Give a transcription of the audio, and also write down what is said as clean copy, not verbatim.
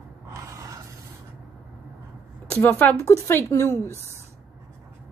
Qui va faire beaucoup de fake news.